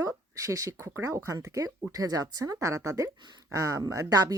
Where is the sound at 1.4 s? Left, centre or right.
Right.